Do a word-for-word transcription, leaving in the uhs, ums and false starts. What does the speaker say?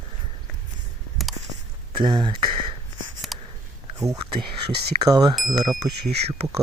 Так. Ух ти, щось цікаве. Зараз почищу, покажу.